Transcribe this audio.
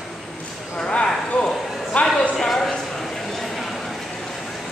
All right, cool. Hide those cards.